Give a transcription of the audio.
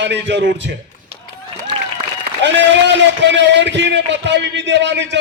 જરૂર છે અને એવા લોકોને ઓળખીને બતાવી બી દેવાની.